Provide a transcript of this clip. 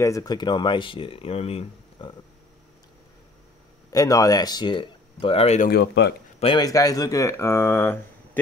Guys are clicking on my shit, you know what I mean? And all that shit. But I really don't give a fuck. But anyways, guys, look at.